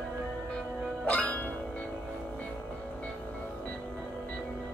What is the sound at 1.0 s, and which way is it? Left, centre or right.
Music, left.